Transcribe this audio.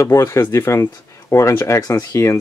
The board has different orange accents here and